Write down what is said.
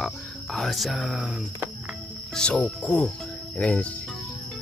Awesome. So cool. And then.